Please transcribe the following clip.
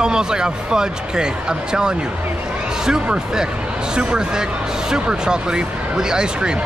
Almost like a fudge cake, I'm telling you. Super thick, super thick, super chocolatey with the ice cream.